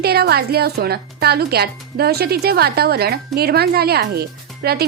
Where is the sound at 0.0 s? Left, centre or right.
Right.